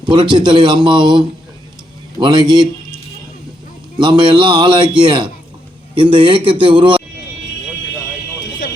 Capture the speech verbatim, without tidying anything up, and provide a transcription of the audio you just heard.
புரட்சித் தலைவி அம்மாவும் வணங்கி, நம்ம எல்லாம் ஆளாக்கிய இந்த இயக்கத்தை உருவா.